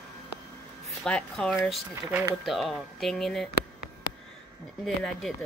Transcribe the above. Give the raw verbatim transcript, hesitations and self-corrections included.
Flat cars, the one with the uh, thing in it. Then I did the